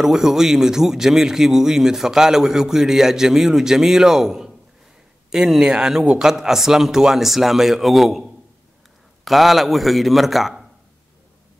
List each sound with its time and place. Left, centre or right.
0.0 s speech: centre